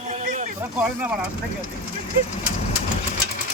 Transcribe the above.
তোরা কল না বাড়া, আসলে কি?